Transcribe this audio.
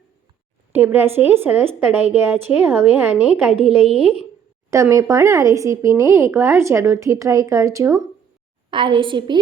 ઢેબરા છે સરસ તળાઈ ગયા છે. હવે આને કાઢી લઈએ. તમે પણ આ રેસીપીને એકવાર જરૂરથી ટ્રાય કરજો. આ રેસીપી.